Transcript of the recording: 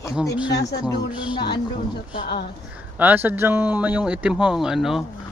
Itim nasa dulo na andun sa taas. Ah, sadyang yung itim ho ang ano.